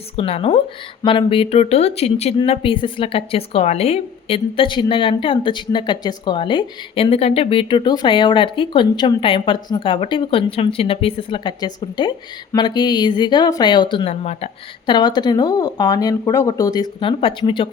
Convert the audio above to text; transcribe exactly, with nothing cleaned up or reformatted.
తీసుకున్నాను. మనం బీట్రూట్ చిన్న చిన్న పీసెస్లా కట్ చేసుకోవాలి. ఎంత చిన్నగా అంటే అంత చిన్నగా కట్ చేసుకోవాలి. ఎందుకంటే బీట్రూట్ ఫ్రై అవ్వడానికి కొంచెం టైం పడుతుంది కాబట్టి ఇవి కొంచెం చిన్న పీసెస్లా కట్ చేసుకుంటే మనకి ఈజీగా ఫ్రై అవుతుంది అనమాట. తర్వాత నేను ఆనియన్ కూడా ఒక టూ తీసుకున్నాను, పచ్చిమిర్చి ఒక.